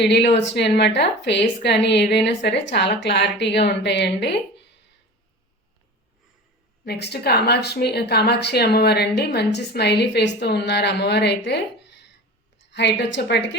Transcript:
3Dలో వచ్చినాయి అనమాట. ఫేస్ కానీ ఏదైనా సరే చాలా క్లారిటీగా ఉంటాయండి. నెక్స్ట్ కామాక్షి అమ్మవారు అండి. మంచి స్మైలీ ఫేస్తో ఉన్నారు అమ్మవారు అయితే. హైట్ వచ్చేప్పటికి